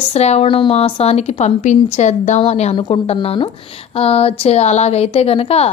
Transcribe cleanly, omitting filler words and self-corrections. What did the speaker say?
శ్రావణ మాసానికి పంపించేద్దాం అని అనుకుంటున్నాను. అలాగైతే గనక.